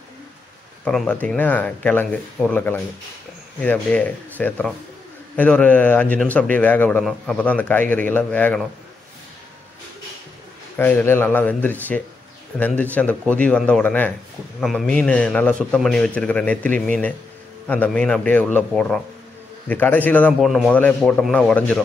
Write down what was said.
அப்புறம் பார்த்திங்கன்னா கிழங்கு, உருளைக்கிழங்கு இதை அப்படியே சேர்த்துறோம். இது ஒரு 5 நிமிஷம் அப்படியே வேக விடணும். அப்போ தான் அந்த காய்கறிகள்லாம் வேகணும். காய்கறிகள் நல்லா வெந்துருச்சு. அந்த கொதி வந்த உடனே நம்ம மீன் நல்லா சுத்தம் பண்ணி வச்சுருக்கிற நெத்திலி மீன், அந்த மீன் அப்படியே உள்ளே போடுறோம். இது கடைசியில் தான் போடணும், முதலே போட்டோம்னா உடஞ்சிரும்.